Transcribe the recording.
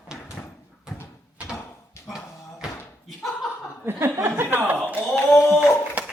현진아, 오!